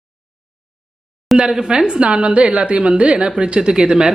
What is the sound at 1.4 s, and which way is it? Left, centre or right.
Speech, right.